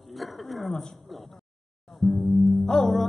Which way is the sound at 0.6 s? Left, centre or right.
Centre.